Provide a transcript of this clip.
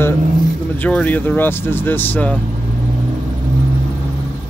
The majority of the rust is this.